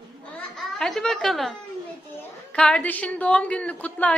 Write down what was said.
Hadi bakalım. Kardeşin doğum gününü kutla.